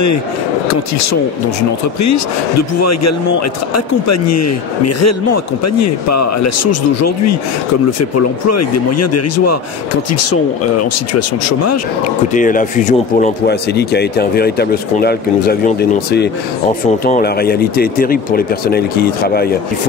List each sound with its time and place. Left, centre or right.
2.0 s speech: left
12.4 s speech: left